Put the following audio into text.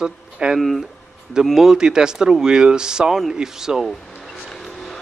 And the multitester will sound if so.